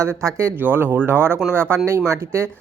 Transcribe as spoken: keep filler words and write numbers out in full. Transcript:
থাকে, জল হোল্ড হওয়ারও কোনো ব্যাপার নেই মাটিতে।